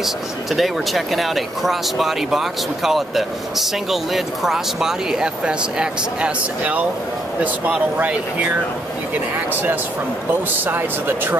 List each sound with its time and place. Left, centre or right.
0.0 s speech: centre
9.5 s speech: right